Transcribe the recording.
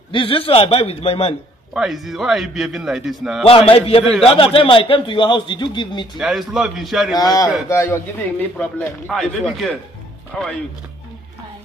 This is what I buy with my money. Why is it? Why are you behaving like this now? Why am I behaving? The other time I came to your house, did you give me tea? There is love in sharing, my friend. Guy, you are giving me problem. Hi, baby girl. How are you?